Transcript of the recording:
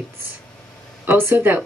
Also that.